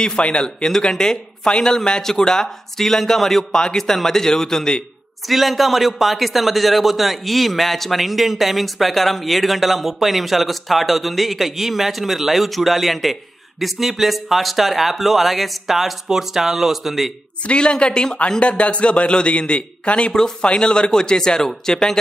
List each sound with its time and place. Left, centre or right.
0.0 s speech: centre
5.3 s a man's voice: centre
17.5 s a man's voice: left